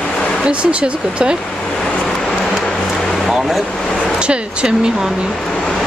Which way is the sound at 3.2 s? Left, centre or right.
Centre.